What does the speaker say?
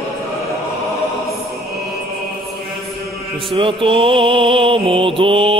Святому Духу.